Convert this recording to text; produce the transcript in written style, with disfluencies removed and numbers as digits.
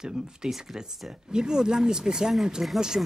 W tej skredce. Nie było dla mnie specjalną trudnością.